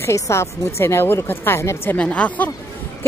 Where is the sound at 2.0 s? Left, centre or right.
Centre.